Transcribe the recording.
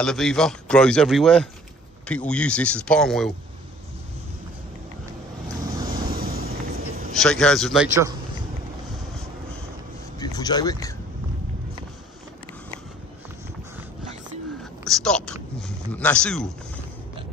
Aloe vera grows everywhere. People use this as palm oil. Shake hands with nature. Beautiful Jaywick. Stop. Nassau.